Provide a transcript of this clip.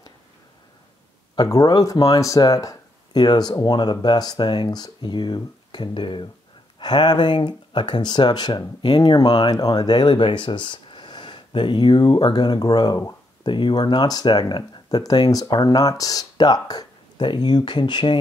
A growth mindset is one of the best things you can do. Having a conception in your mind on a daily basis that you are going to grow, that you are not stagnant, that things are not stuck, that you can change.